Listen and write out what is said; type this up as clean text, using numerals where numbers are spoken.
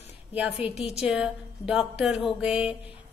या फिर teacher, doctor हो गए।